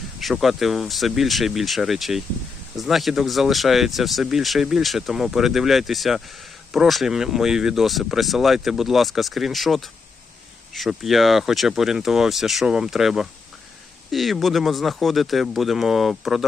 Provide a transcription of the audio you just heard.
Шукати все більше і більше речей. Знахідок залишається все більше і більше, тому передивляйтеся прошлі мої відоси, присилайте, будь ласка, скріншот, щоб я хоча б орієнтувався, що вам треба. І будемо знаходити, будемо продавати.